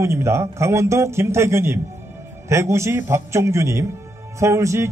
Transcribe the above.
입니다. 강원도 김태규님, 대구시 박종규님, 서울시.